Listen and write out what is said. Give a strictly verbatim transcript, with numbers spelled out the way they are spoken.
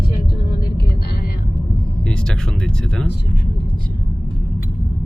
একজন আমাদেরকে দাঁড়ায়া ইনস্ট্রাকশন দিচ্ছে, তাই না? ইনস্ট্রাকশন দিচ্ছে।